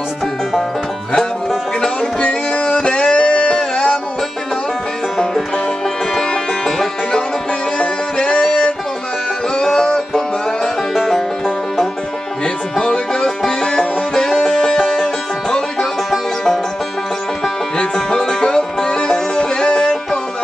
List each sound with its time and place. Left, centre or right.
1.8 s music: centre
2.2 s music: left
3.3 s a sound: left
5.1 s music: centre
9.8 s music: centre
12.7 s music: centre
17.7 s music: centre